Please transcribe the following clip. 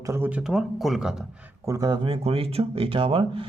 হচ্ছে তোমার কলকাতা। কলকাতা তুমি করে দিচ্ছ, এটা আবার।